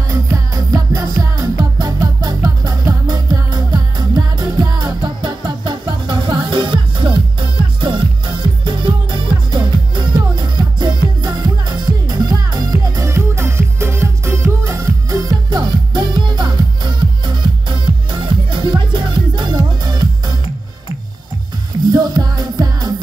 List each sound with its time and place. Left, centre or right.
0.1 s music: right
13.0 s music: right
15.5 s music: right
21.8 s music: right